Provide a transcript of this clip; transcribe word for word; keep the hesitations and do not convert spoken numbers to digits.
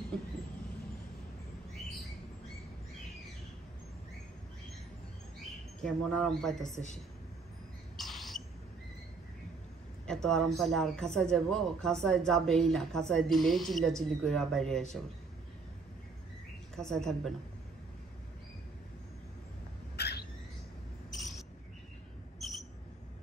কেমন আরাম পাইতেছে সে। এত আরাম পাইলে আর খাঁচায় যাব? খাঁচায় যাবেই না, খাঁচায় দিলেই চিল্লা চিল্লি করে বাইরে এসে খাঁচায় থাকবে না।